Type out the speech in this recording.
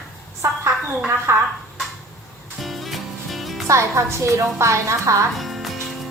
สักพักหนึ่งนะคะ ใส่ผักชีลงไปนะคะ